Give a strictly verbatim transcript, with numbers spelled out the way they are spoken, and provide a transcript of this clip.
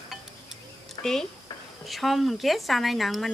Tei som hingke chanai nangmani.